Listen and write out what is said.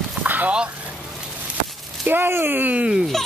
Oh. Yay!